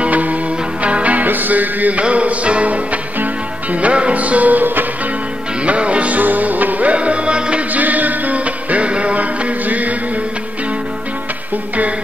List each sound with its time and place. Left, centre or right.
0.0 s music: right
5.6 s music: right
7.7 s music: right